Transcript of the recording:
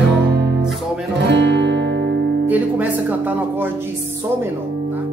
Sol menor. Ele começa a cantar no acorde de Sol menor, tá?